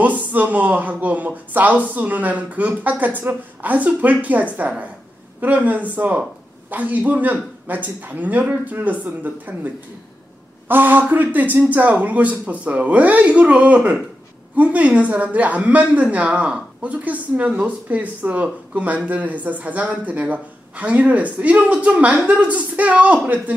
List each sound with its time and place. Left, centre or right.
0.0 s speech: centre
10.7 s a woman's voice: right